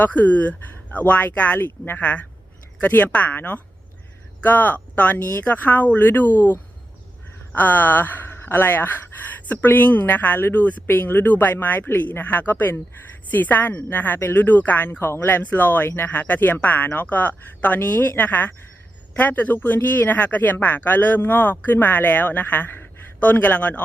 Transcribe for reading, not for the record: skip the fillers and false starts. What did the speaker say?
ก็คือ wild garlic นะคะ กระเทียมป่าเนาะ ก็ตอนนี้ก็เข้าฤดู อะไรอะสปริงนะคะฤดูสปริงฤดูใบไม้ผลินะคะ ก็เป็น season นะคะ เป็นฤดูกาลของ ramsløk นะคะ กระเทียมป่าเนาะก็ตอนนี้นะคะ แทบจะทุกพื้นที่นะคะ กระเทียมป่าก็เริ่มงอกขึ้นมาแล้วนะคะ ต้นกำลังอ่อน